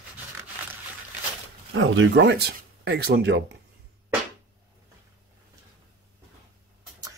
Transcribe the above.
That'll do, Gromit. Excellent job.